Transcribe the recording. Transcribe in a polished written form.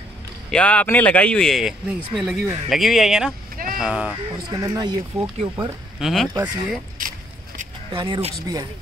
या आपने लगाई हुई है ये? नहीं, इसमें लगी हुई है। लगी हुई है ये ना? हाँ। और इसके अंदर ना ये फोक के ऊपर हमारे पास ये पैनियर हुक्स भी है।